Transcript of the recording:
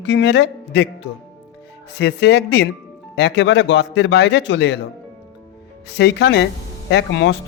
উঁকি মেরে দেখত। শেষে একদিন একেবারে গর্তের বাইরে চলে এলো। সেইখানে এক মস্ত।